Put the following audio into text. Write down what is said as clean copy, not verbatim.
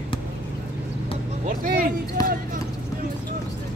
14.